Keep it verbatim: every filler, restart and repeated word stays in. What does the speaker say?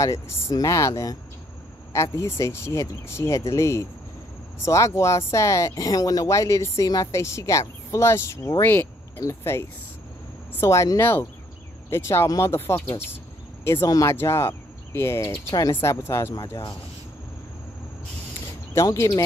Smiling after he said she had to, she had to leave. So I go outside, and when the white lady see my face, she got flushed red in the face. So I know that y'all motherfuckers is on my job. Yeah, trying to sabotage my job. Don't get mad.